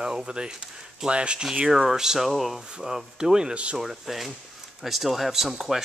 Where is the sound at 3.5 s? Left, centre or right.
Right.